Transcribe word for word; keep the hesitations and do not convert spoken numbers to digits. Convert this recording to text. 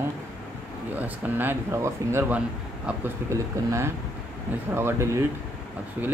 ये ऐसा करना है, दिख रहा होगा फिंगर वन, आपको इस पर क्लिक करना है, दिख रहा होगा डिलीट, आप इस पर क्लिक।